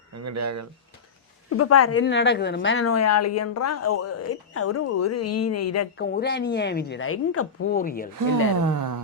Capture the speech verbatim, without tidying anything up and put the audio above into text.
எங்கடையாக்கள். இப்ப பாரு என்ன நடக்குதுன்னு. மனநோயாளி என்றா ஓ, என்ன ஒரு ஒரு ஈன இரக்கம், ஒரு அநியாயம் இல்லைடா. எங்க போறியல் எல்லாரும்?